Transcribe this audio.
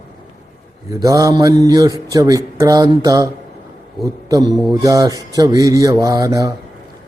યુધામન્યુશ્ચ Vikrant ઉત્તમૌજાશ્ચ વીર્યવાન.